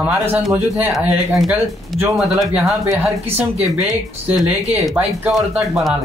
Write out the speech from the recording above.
हमारे साथ मौजूद हैं एक अंकल जो मतलब यहाँ पे हर किस्म के बैग से लेके बाइक कवर तक बना।